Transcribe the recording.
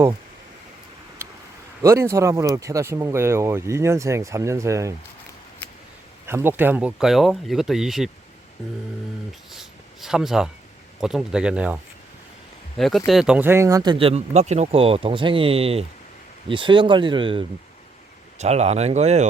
어린 소나무를 캐다 심은 거예요. 2년생, 3년생. 한복대 한번 볼까요? 이것도 23, 4 그 정도 되겠네요. 예, 그때 동생한테 이제 맡겨놓고 동생이 이 수영 관리를 잘 안 한 거예요.